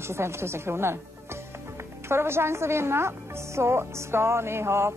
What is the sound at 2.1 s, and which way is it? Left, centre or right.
A woman's voice, right.